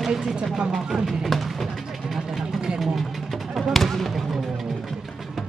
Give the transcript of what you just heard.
Ɛti Tepa Manfohene na da n'akonnwa mu ɔba bɛdi bɔkɔɔ.